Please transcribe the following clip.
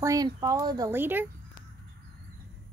Playing follow the leader?